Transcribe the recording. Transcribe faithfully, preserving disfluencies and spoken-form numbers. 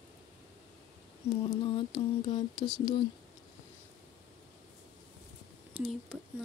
Mukha na atang gatas doon. Lipat na.